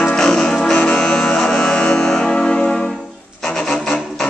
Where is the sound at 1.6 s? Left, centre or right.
Left.